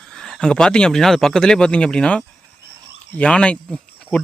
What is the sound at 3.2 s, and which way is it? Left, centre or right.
Speech, centre.